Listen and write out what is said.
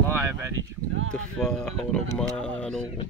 الله عليك. تفاح ورمان.